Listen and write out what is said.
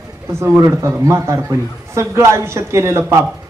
तसं ओरडतात म्हातारपणी. सगळं आयुष्यात केलेलं पाप.